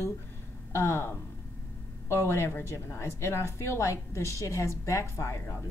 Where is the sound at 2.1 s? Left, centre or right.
Left.